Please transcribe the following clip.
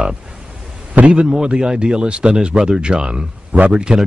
But even more the idealist than his brother John, Robert Kennedy.